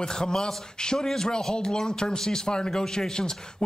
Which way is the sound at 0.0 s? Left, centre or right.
Centre.